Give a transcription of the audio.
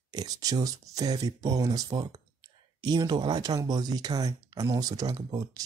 It's just very boring as fuck. Even though I like Dragon Ball Z Kai and also Dragon Ball.